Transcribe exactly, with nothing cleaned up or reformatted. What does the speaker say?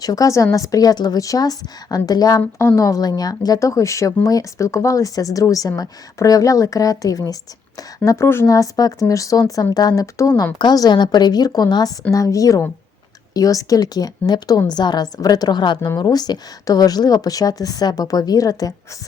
Що вказує на сприятливий час для оновлення, для того, щоб ми спілкувалися з друзями, проявляли креативність. Напружений аспект між Сонцем та Нептуном вказує на перевірку нас на віру. І оскільки Нептун зараз в ретроградному русі, то важливо почати з себе, повірити в